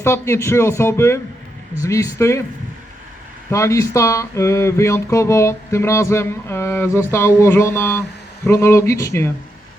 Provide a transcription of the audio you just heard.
Ostatnie trzy osoby z listy. Ta lista wyjątkowo tym razem została ułożona chronologicznie.